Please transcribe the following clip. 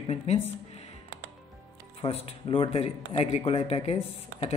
Treatment means first load the agricolae package,